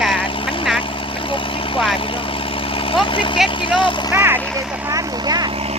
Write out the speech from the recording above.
มันหนัก มัน 60 กว่าพี่น้อง 67 กิโล บ่กล้า นี่เลยสะพานนี่ย่าน